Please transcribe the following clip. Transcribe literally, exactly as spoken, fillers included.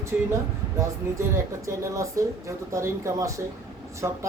কিছুই না। রাজ নিজের একটা চ্যানেল আছে, যেহেতু তার ইনকাম আসে সব।